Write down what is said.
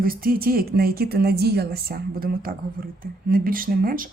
Ті, на які ти надіялася, будемо так говорити. Не більш, не менш.